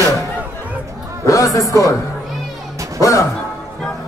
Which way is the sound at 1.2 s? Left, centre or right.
Left.